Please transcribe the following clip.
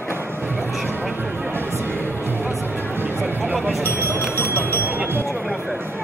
Tu vas me le faire.